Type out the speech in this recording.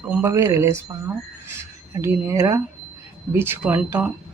ரொம்பவே ரியலைஸ் பண்ணோம். அப்படி நேராக பீச்சுக்கு வந்துட்டோம்.